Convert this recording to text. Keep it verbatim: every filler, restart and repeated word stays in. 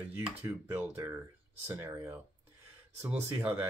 YouTube builder scenario. So we'll see how that